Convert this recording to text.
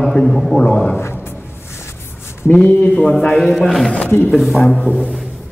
เป็นของพวกเรานะ มีส่วนใดบ้างที่เป็นความสุข